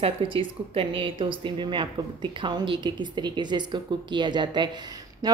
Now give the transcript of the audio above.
साथ कोई चीज़ कुक करनी हुई तो उस दिन भी मैं आपको दिखाऊंगी कि किस तरीके से इसको कुक किया जाता है।